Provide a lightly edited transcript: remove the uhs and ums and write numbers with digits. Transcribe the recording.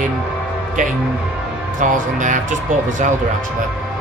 Getting cars on there. I've just bought the Zelda actually.